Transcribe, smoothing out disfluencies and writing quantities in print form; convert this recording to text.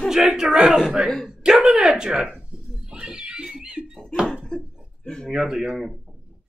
Jake the Rattlesnake coming at you. You got the youngin.